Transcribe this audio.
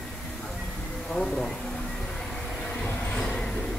Nah, Kalau bro.